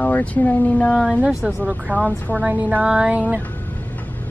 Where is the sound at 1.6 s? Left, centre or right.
Centre.